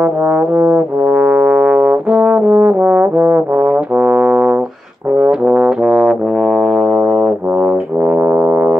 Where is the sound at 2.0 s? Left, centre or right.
Centre.